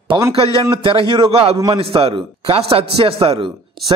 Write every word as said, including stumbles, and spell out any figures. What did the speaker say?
పవన్ కళ్యాణ్ ను తెర హీరోగా అభిమానిస్తారు, కాస్త అతి చేస్తారు.